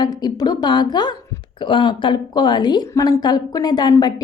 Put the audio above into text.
ఇప్పుడు బాగా కలుపుకోవాలి. మనం కలుపుకునే దాన్ని బట్టి.